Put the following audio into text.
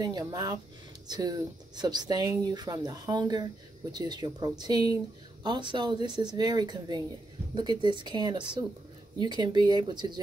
In your mouth to sustain you from the hunger, which is your protein. Also, this is very convenient. Look at this can of soup. You can be able to